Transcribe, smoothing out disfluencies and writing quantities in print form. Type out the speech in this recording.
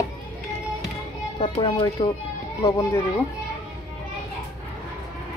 তারপরে আমরা একটু লবণ দিয়ে দিব।